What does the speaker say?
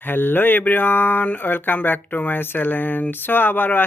Hello everyone, welcome back to my channel. So আবারও।